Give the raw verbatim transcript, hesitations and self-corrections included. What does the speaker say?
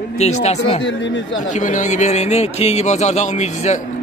Teshtasmi? ikki millionga bering, keyingi bozordan umidingizni.